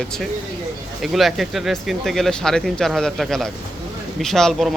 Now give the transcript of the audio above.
এগুলো এক একটা ড্রেস কিনতে গেলে 3,500-4,000 টাকা লাগে। বিশাল বড়।